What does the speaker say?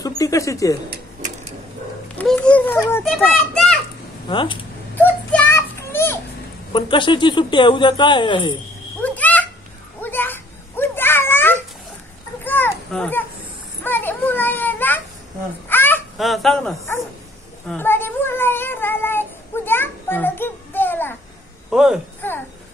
सुट्टी कशाची आहे? हा, पण कशाची सुट्टी आहे? उद्या काय आहे? हा, सांग ना. हा. उद्या मला गिफ्ट द्यायला. होय. हा.